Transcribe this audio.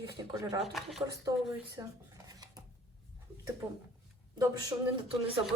Їхні кольори тут використовуються. Типу, добре, що вони ту не заборонені.